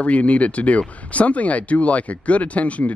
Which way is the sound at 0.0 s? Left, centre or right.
Left.